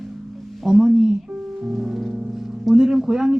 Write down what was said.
어머니, 오늘은 고양이.